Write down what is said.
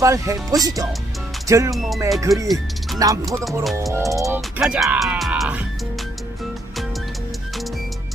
출발해 보시죠. 젊음의 거리 남포동으로 가자.